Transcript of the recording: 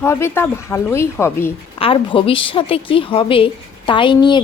হবে তা ভালোই হবে, আর ভবিষ্যতে কি হবে তাই নিয়ে।